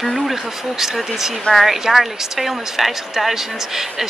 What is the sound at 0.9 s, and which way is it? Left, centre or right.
Speech, centre.